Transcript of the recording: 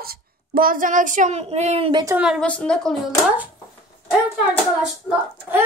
Bazen akşamleyin beton arabasında kalıyorlar. Evet arkadaşlar.